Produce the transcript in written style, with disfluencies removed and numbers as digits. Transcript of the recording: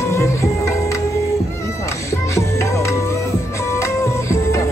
Lisa。